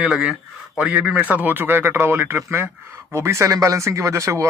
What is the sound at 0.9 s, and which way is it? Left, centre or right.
Speech, right.